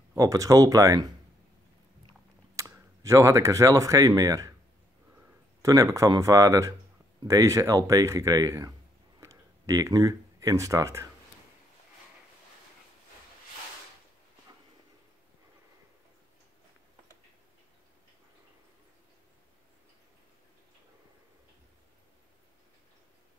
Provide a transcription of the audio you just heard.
Op het schoolplein. Zo had ik er zelf geen meer. Toen heb ik van mijn vader deze LP gekregen, die ik nu instart.